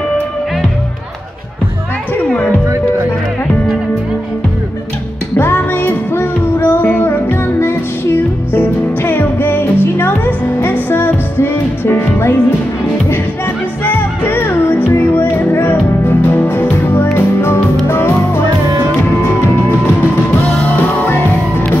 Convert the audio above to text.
Got two more. Buy me a flute or a gun that shoots, tailgates, you know this, and substitutes. Lazy. Strap yourself to a tree with rope. You ain't going nowhere.